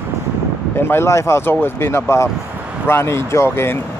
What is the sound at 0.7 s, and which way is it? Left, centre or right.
Speech, left.